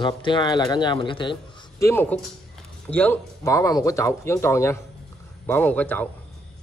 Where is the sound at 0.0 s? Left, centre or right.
Centre.